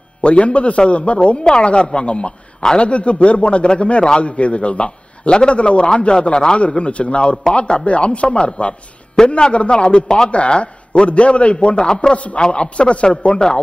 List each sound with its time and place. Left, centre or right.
0.2 s a man's voice: left
2.9 s a man's voice: left
10.3 s a man's voice: left